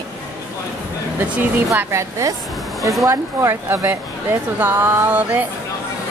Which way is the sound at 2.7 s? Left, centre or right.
Centre.